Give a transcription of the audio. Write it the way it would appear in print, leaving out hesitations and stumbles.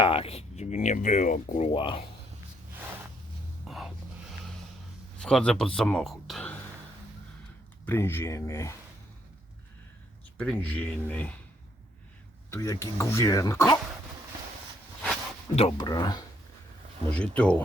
Tak, żeby nie było, kurwa. Wchodzę pod samochód. Sprężyny. Sprężyny. Tu jakie gówienko. Dobra. Może tu.